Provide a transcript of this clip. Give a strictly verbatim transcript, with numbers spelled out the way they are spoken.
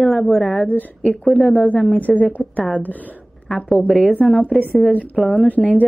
Elaborados e cuidadosamente executados. A pobreza não precisa de planos nem de.